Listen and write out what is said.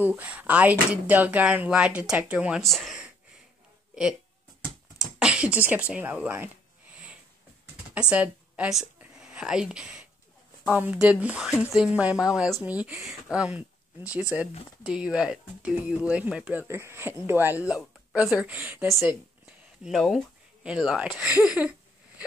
I did the guy on lie detector once. I just kept saying I was lying. I said, I did one thing my mom asked me, and she said, do you like my brother? And do I love my brother? And I said, no, and lied.